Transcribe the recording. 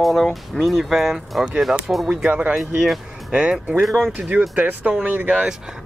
Model minivan. Okay, that's what we got right here, and we're going to do a test on it, guys.